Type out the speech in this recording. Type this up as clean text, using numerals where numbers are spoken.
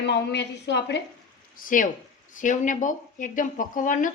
એમાં ઉમેરીશું આપણે સેવ. સેવને બહુ એકદમ પકવવા નથી.